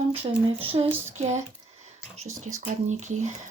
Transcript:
Łączymy wszystkie składniki.